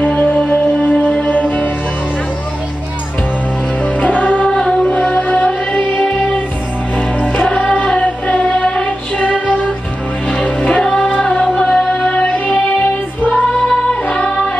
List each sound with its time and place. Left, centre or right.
0.0 s music: left
3.8 s music: left
4.5 s music: centre
4.8 s music: left
5.9 s music: left
11.6 s music: left
12.1 s music: left